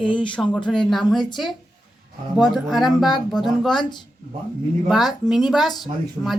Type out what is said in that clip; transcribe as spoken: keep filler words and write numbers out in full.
এই সংগঠনের নাম হয়েছে বদ আরামবাগ বদনগঞ্জ বা মিনিবাস। মালিক।